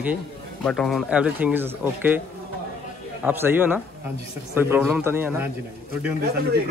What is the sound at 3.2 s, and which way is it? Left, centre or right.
Speech, centre.